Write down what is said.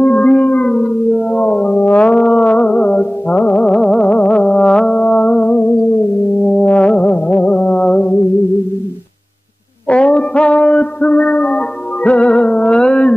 O tatlı söz.